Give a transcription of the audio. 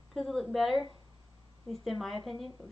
Because it looked better, at least in my opinion. Oh,